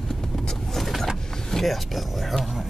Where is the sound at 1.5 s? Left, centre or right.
Centre.